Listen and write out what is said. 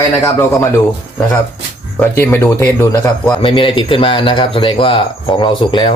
นะครับเราก็มาดูนะครับก็จิ้มไปดู test ดูนะครับ ว่าไม่มีอะไรติดขึ้นมานะครับ แสดงว่าของเราสุกแล้ว